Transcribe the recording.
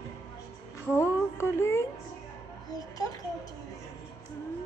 Oh, galing.